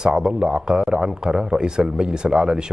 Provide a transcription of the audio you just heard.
سعد الله عقار عن قرار رئيس المجلس الأعلى.